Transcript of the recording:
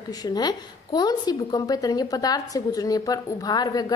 question है, कौन सी भूकंपीय तरंगे पदार्थ से गुजरने पर उभार व